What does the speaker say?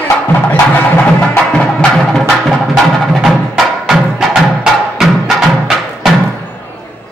(no speech)